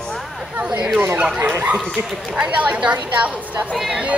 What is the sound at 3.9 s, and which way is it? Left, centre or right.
Speech, right.